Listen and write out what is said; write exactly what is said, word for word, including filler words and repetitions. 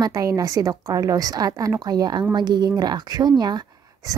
Matay na si Doc Carlos at ano kaya ang magiging reaksyon niya sa